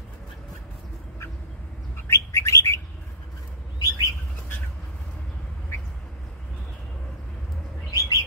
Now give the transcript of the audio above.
(no speech)